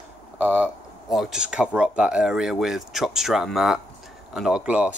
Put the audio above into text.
I'll just cover up that area with chopped strand mat and our glass.